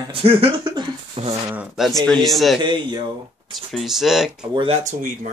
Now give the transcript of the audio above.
That's pretty sick. Yo. It's pretty sick. I wore that to Weed Market.